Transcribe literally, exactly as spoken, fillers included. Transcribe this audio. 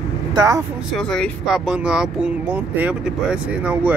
Tava funcionando aí, ficou abandonado por um bom tempo, depois vai ser inaugurado.